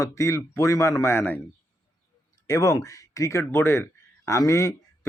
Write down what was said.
তিল পরিমাণ মায়া নাই। এবং ক্রিকেট বোর্ডের আমি।